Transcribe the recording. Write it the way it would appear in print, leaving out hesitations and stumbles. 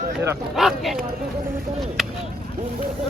हे रख.